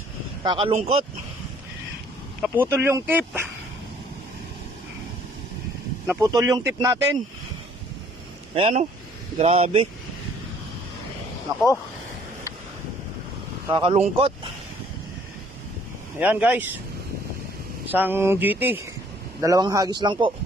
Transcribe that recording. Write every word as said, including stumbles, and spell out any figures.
Kakalungkot. Naputol yung tip. Naputol yung tip natin. Ayan o. Grabe. Nako. Kakalungkot. Ayan guys. Isang G T. Dalawang hagis lang po.